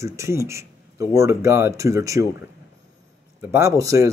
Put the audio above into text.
To teach the Word of God to their children. The Bible says